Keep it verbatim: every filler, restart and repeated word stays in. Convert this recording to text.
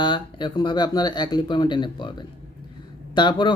এরকমভাবে আপনারা এক আলিফ পরিমাণ টেনে পড়বেন। তারপরে।